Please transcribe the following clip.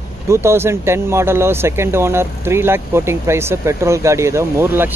2010 ಮಾಡಲು, second owner, 3 lakh quoting price, petrol ಗಾಡಿ ಇದು. 3 ಲಕ್ಷ.